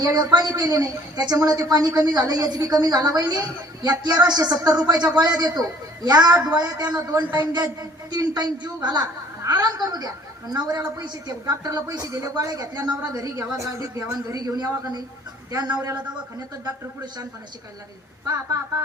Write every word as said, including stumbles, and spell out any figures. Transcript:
वेळेवर पाणी पिले नाही, त्याच्यामुळे ते पाणी कमी झालं, एच बी कमी झाला. वहिनी, या तेराशे सत्तर रुपयाच्या गोळ्या देतो. या गोळ्या त्यांना दोन टाइम द्या, तीन टाइम जीव घाला आणि आराम करू द्या. मग नवऱ्याला पैसे ते डॉक्टरला पैसे दिले, गोळ्या घेतल्या, नवरा घरी घ्यावा, गाडीत घ्यावा आणि घरी घेऊन यावा का नाही? त्या नवऱ्याला दवाखान्यातच डॉक्टर पुढे शानपणा शिकायला लागले. पा पा पा.